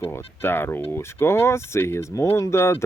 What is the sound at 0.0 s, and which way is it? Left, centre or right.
Speech, left.